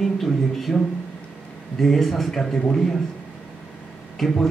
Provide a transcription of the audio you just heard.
Introyección de esas categorías. ¿Qué podía?